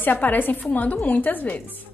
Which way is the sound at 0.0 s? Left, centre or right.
Left.